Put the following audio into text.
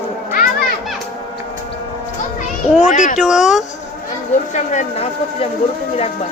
উঠ একটু। আমি গরুর সামনে নামাজ পড়তে যাব, গরু তুমি রাখবা।